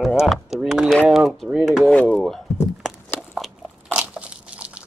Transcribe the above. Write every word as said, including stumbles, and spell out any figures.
All right, three down, three to go.